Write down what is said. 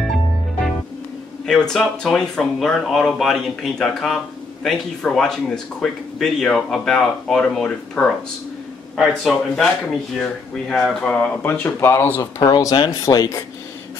Hey, what's up? Tony from learnautobodyandpaint.com. Thank you for watching this quick video about automotive pearls. Alright, so in back of me here, we have a bunch of bottles of pearls and flake.